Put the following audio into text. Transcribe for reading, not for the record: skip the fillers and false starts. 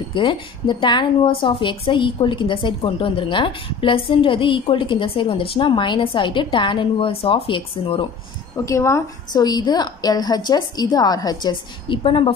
இருக்குது. இந்த tan inverse of எக்ஸை ஈக்குவலுக்கு இந்த சைடு கொண்டு வந்துருங்க. ப்ளஸ்ன்றது ஈக்குவலுக்கு இந்த சைடு வந்துருச்சுன்னா மைனஸ் ஆகிட்டு tan inverse of எக்ஸ்னு வரும். ஓகேவா? ஸோ இது LHS, இது RHS. இப்போ நம்ம